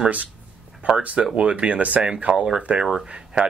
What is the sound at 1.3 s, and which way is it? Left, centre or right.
Speech, right.